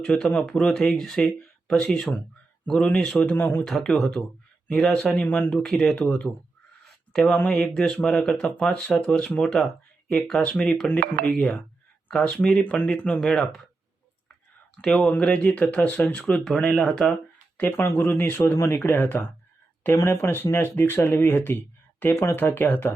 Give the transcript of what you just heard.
જોતામાં પૂરો થઈ જશે પછી શું? ગુરુની શોધમાં હું થાક્યો હતો. નિરાશાથી મન દુઃખી રહેતું હતું. તેવામાં એક દિવસ મારા કરતાં 5-7 વર્ષ મોટા એક કાશ્મીરી પંડિત મળી ગયા. કાશ્મીરી પંડિતનો મેળાપ. તેઓ અંગ્રેજી તથા સંસ્કૃત ભણેલા હતા. તે પણ ગુરુની શોધમાં નીકળ્યા હતા. તેમણે પણ સંન્યાસ દીક્ષા લેવી હતી. તે પણ થાક્યા હતા.